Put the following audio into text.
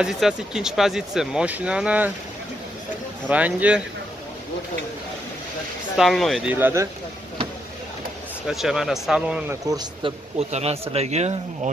Pozitsiyasi ikkinchi pozitsiya. Mashinani rangi стальной deyiladi. Qisqacha mana salonini ko'rsatib o'taman sizlarga.